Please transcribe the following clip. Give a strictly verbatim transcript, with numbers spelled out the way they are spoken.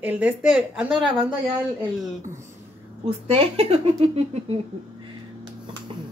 El de este, ando grabando allá el, el usted.